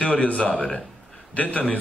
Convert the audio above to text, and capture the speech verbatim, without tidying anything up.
Teorija zavere. Detaljno.